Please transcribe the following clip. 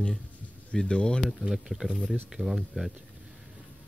Відеоогляд електрокерморізки LAN 5.